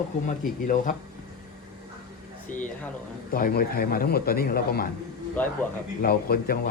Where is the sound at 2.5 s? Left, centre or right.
Left.